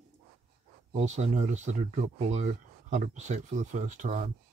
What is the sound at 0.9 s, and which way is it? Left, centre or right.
Speech, right.